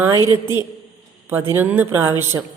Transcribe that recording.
1011 പ്രാവശ്യം.